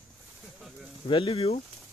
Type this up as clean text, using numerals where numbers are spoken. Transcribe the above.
Valley view.